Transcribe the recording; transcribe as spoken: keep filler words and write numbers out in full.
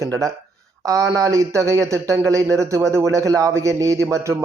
ஆனால் இத்தகைய திட்டங்களை நிறுத்துவது உலகளாவிய நீதி மற்றும்.